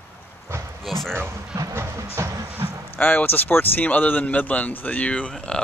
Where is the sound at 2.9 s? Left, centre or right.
Left.